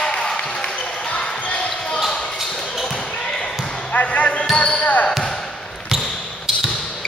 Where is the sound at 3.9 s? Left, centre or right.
Left.